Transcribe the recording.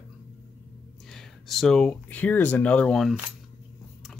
So here is another one.